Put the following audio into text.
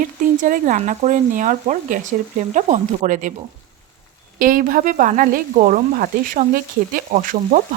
3-4 রান্না করে নেওয়ার পর গ্যাসের ফ্লেমটা বন্ধ করে দেব। এইভাবে বানালে গরম ভাতের সঙ্গে খেতে অসম্ভব।